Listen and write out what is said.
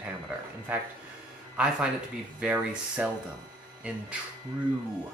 Pentameter. In fact, I find it to be very seldom in true